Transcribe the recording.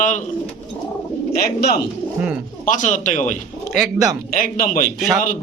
একদম 5000 টাকা ভাই। একদম? একদম ভাই, কোনো আর।